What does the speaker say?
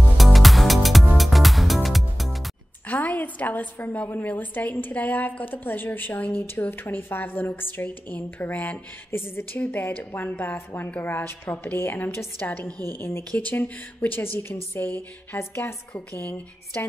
Hi, it's Dallas from Melbourne Real Estate, and today I've got the pleasure of showing you 2 of 25 Lenox Street in Prahran. This is a 2-bed, 1-bath, 1 garage property, and I'm just starting here in the kitchen, which, as you can see, has gas cooking, stainless